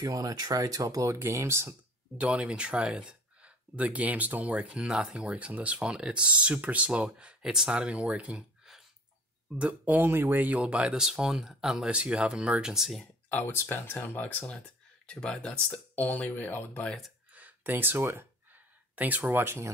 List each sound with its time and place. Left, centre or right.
0.0 s speech: right
2.1 s speech: centre
9.6 s speech: right
9.9 s speech: right
10.3 s speech: right
10.6 s speech: centre
12.7 s speech: centre
13.0 s a sound: left
13.5 s speech: left
15.0 s speech: centre; by 16.8 s left
17.3 s a sound: right
18.9 s speech: right